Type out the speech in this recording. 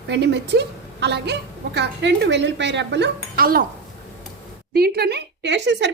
ఎండుమిర్చి, అలాగే ఒక 2 వెల్లుల్లిపాయ రెబ్బలు, అల్లం. దీంట్లోనే టేస్ట్.